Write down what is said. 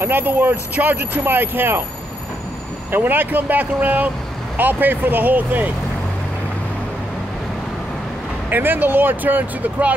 In other words, charge it to my account. And when I come back around, I'll pay for the whole thing. And then the Lord turned to the crowd.